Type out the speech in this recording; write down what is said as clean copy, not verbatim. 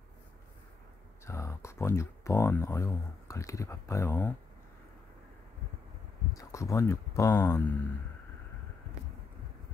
자, 9번, 6번. 어휴, 갈 길이 바빠요. 자, 9번, 6번.